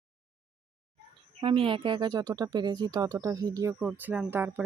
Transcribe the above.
আমি একা একা যতটা পেরেছি ততটা ভিডিও করছিলাম। তারপরে।